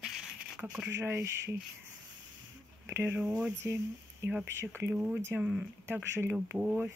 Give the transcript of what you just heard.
к окружающей природе и вообще к людям, также любовь.